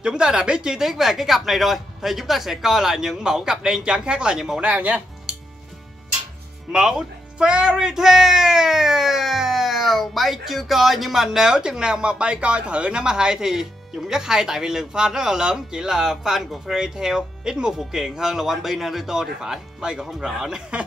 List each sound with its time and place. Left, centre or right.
0.0 s speech: right
0.7 s speech: centre
4.6 s speech: right
6.7 s speech: right
7.8 s speech: centre
11.4 s speech: right
13.0 s speech: right
19.8 s speech: right